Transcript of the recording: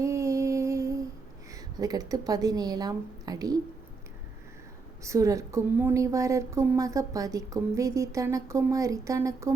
அதுக்கடுத்து 17ஆம் அடி. சுரர்க்கும் முனிவரர்க்கும் மகபதிக்கும் விதி தனக்கும் அரி தனக்கும்.